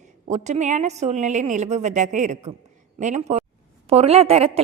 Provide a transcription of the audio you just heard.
ஒற்றுமையான சூழ்நிலை நிலவுவதாக இருக்கும். மேலும் பொருளாதாரத்தில்.